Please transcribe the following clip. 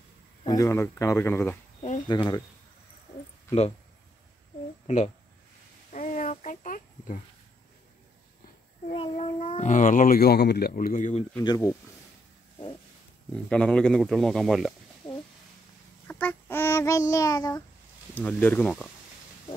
കുഞ്ചു കണ്ടോ? കിണർ കിണർ ഇതാ, ഇത് കിണർ ഉണ്ടോ? ഉണ്ടോ? നോക്കട്ടെ. ആ വെള്ളം ഉള്ളിക്ക് നോക്കാൻ പറ്റില്ല. ഉള്ളിക്ക് നോക്കിയാൽ കുഞ്ചാൽ പോവും. കിണറിലേക്കൊന്നും കുട്ടികൾ നോക്കാൻ പാടില്ല. വലിയവർക്ക് നോക്കാം.